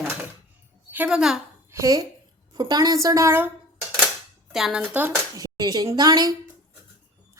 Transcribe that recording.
आहे. हे बघा, हे फुटाण्याचं डाळं, त्यानंतर हे शेंगदाणे.